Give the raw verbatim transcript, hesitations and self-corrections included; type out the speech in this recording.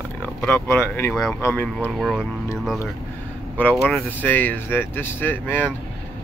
You know, but I, but I, anyway, I'm, I'm in one world and in another. What I wanted to say is that this, it, man.